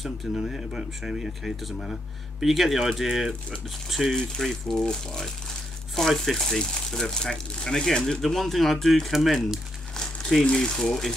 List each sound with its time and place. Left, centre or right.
0.0 s speech: centre
10.4 s speech: centre
10.8 s speech: centre